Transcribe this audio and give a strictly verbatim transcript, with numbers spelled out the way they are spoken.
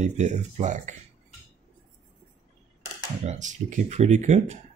Bit of black. That's looking pretty good.